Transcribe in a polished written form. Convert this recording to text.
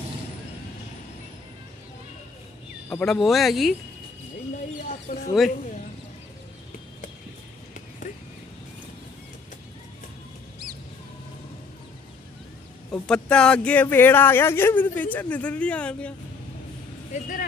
अपना वो है कि? नहीं, नहीं, अपना। ओए। वो है। ओ पत्ता अग्गे पेड़ आ गया, अग्गे मेरे पिच्छे नजर नहीं आ रहा। इधर।